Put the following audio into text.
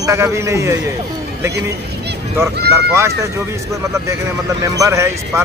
घंटा का भी नहीं है ये। लेकिन दरख्वास्त है जो भी इसको मतलब देख रहे हैं, मतलब मेंबर है इस पार्क।